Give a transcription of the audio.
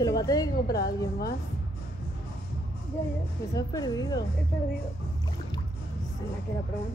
Se lo va a tener que comprar alguien más. Ya. Que se has perdido. He perdido. En la que la pregunta.